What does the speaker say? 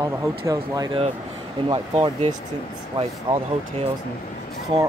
All the hotels light up in like far distance, like all the hotels and car.